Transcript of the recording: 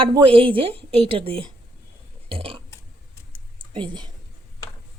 কাটবো এই যে এইটা দিয়ে, এই যে।